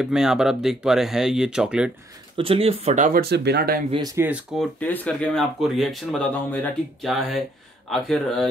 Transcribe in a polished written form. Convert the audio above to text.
में यहाँ पर आप देख पा रहे हैं ये चॉकलेट। तो चलिए फटाफट से बिना टाइम वेस्ट किए इसको टेस्ट करके मैं आपको रिएक्शन बताता हूँ मेरा कि क्या है आखिर।